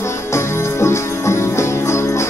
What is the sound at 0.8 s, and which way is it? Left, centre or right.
Music, left.